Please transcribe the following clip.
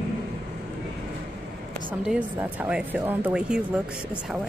Some days that's how I feel. The way he looks is how